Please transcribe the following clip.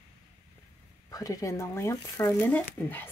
Put it in the lamp for a minute and